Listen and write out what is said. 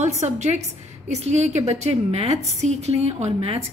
Subjects, इसलिए कि बच्चे मैथ्स सीख लें और मैथ्स।